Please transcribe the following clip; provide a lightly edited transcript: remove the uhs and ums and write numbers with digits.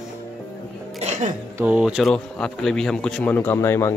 तो चलो आपके लिए भी हम कुछ मनोकामनाएं मांगे।